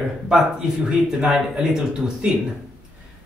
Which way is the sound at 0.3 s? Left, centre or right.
Centre.